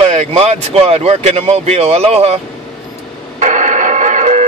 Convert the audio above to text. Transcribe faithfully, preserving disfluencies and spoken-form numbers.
Mod Squad working the mobile. Aloha.